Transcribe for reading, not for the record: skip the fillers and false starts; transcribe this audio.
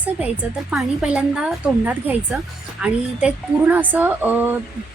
कसं प्यायचं? तर पाणी पहिल्यांदा तोंडात घ्यायचं आणि ते पूर्ण असं.